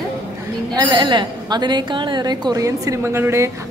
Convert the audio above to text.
അല്ല, അതിനേക്കാളേറെ കൊറിയൻ സിനിമകളുടെ.